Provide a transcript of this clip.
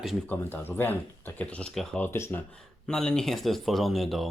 Napisz mi w komentarzu. Wiem, takie troszeczkę chaotyczne, no ale nie jestem stworzony do